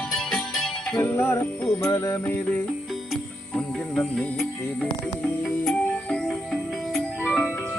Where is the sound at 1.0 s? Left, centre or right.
Left.